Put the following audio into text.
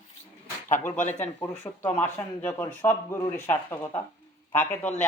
ঠাকুর বলেছেন পুরুষোত্তম আসেন যখন সব গুরুর সার্থকতা, তাকে ধরলে।